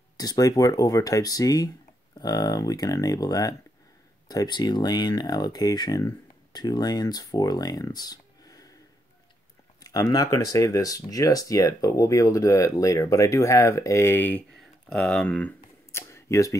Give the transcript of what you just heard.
DisplayPort over Type-C, we can enable that. Type-C lane allocation, 2 lanes, 4 lanes. I'm not going to save this just yet, but we'll be able to do that later. But I do have a USB.